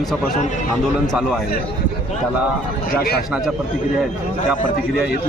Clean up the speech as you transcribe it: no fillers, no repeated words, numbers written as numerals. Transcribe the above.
दिवसापासून आंदोलन चालू आहे. त्याला ज्या शासनाच्या प्रतिक्रिया आहेत त्या प्रतिक्रिया येत.